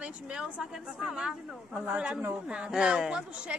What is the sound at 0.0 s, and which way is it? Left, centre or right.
A woman's voice, centre.